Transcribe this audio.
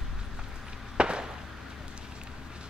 (no speech)